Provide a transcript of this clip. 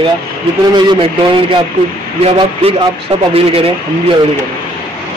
जितने में ये मैकडोनल्ड का आपको ये अब आप केक आप सब अवेल करें, हम भी अवेल करें।